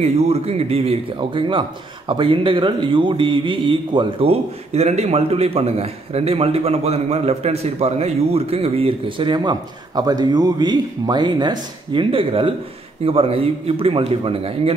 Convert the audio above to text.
இங்கே யூ இருக்குது, இங்கே டிவி இருக்குது. ஓகேங்களா? அப்போ integral UDV equal to இது ரெண்டையும் மல்டிப்ளை பண்ணுங்கள். ரெண்டையும் மல்டிப்ளை பண்ணும் போது எனக்கு மாதிரி left hand side பாருங்கள், யூ இருக்குது, இங்கே வி இருக்குது. சரியாம்மா? அப்போ இது UV minus integral, இங்கே பாருங்கள், இப்படி மல்டிப்ளை பண்ணுங்கள். இங்கே.